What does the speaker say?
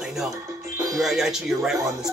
I know. You're right on the